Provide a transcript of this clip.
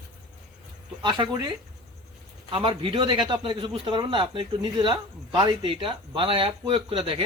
তো আশা করি আমার ভিডিও দেখে তো আপনারা কিছু বুঝতে পারবেন না, আপনি একটু নিজেরা বাড়িতে এটা বানায়া প্রয়োগ করে দেখেন।